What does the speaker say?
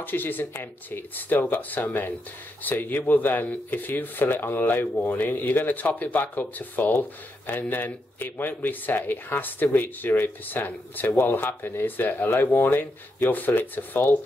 Cartridge isn't empty, it's still got some in. So you will then, if you fill it on a low warning, you're going to top it back up to full, and then it won't reset, it has to reach 0%. So what will happen is that a low warning, you'll fill it to full.